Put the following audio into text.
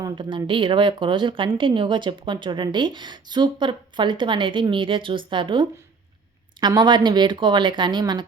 ఉంటుందండి. 21 రోజులు కంటిన్యూగా చెప్పుకొని చూడండి, సూపర్ ఫలితం అనేది మీరే చూస్తారు. అమ్మవారిని వేడుకోవాలి కానీ మనకు.